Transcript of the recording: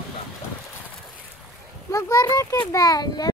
Ma guarda che bello!